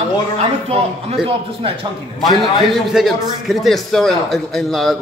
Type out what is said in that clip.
I'm gonna throw up just from that chunkiness. Can you take a stir and